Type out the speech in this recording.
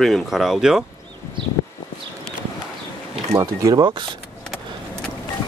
Premium Car Audio. Automatic gearbox.